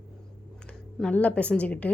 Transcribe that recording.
நல்லா பிசைஞ்சிக்கிட்டு.